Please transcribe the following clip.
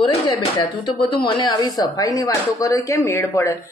રહી જાય બેટા, તું તો બધું મને આવી સફાઈની વાતો કરે, કેમ મેળ પડે?